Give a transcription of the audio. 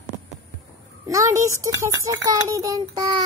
ನೋಡಿ ಎಷ್ಟು ಹೆಸರು ಕಾಡಿದೆ ಅಂತ.